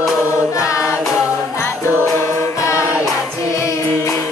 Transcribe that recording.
가고 나도 가야지.